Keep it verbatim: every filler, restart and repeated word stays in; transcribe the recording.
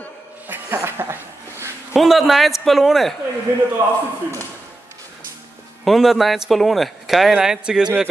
hundertneunzig Ballone. Ich bin ja da aufgefilmt. hundertneunzig Ballone. Kein einziges mehr.